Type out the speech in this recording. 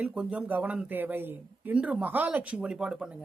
கொஞ்சம் கவனம் தேவை. இன்று மகாலட்சுமி வழிபாடு பண்ணுங்க.